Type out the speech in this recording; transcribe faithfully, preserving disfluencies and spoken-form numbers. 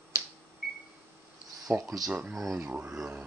Fuck is that noise we're hearing?